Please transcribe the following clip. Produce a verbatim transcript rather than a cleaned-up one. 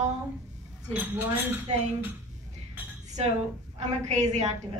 Did one thing. So I'm a crazy activist.